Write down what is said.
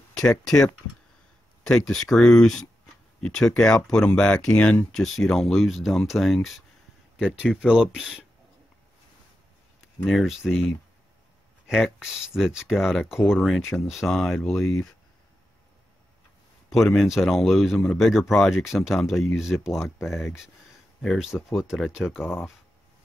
Tech tip, take the screws you took out, put them back in, just so you don't lose the dumb things. Got two Phillips. And there's the hex that's got a 1/4 inch on the side, I believe. Put them in so I don't lose them. In a bigger project, sometimes I use Ziploc bags. There's the foot that I took off.